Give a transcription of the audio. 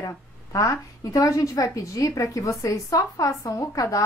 Tá? Então, a gente vai pedir para que vocês só façam o cadastro.